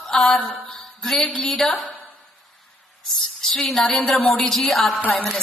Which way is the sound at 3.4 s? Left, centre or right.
Centre.